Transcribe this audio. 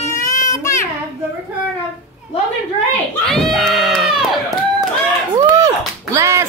And we have the return of Logan Drake. Woo! Let's